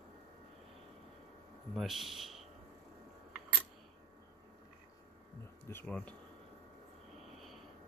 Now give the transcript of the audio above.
Nice. This one.